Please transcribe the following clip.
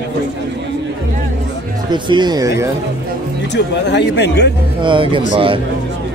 It's good seeing you again. You too, brother. How you been? Good? Getting by.